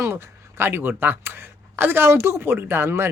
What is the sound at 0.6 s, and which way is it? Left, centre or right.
Speech, right.